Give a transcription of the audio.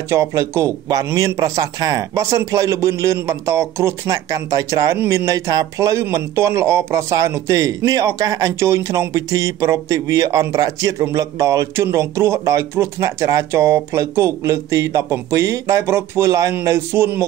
ចរណ៍ផ្លូវគោក បានមានប្រសាសន៍ថា បើសិនផ្លូវល្បឿនលឿនបន្តគ្រោះថ្នាក់កាន់តែច្រើន មានន័យថាផ្លូវមិនទាន់ល្អប្រសើរនោះទេ។ នាឱកាសអញ្ជើញក្នុងពិធីប្រារព្ធទិវាអន្តរជាតិរំលឹកដល់ជនរងគ្រោះដោយគ្រោះថ្នាក់ចរាចរណ៍ផ្លូវគោកលើកទី17 ដែលប្រារព្ធធ្វើឡើងនៅសួនមុខ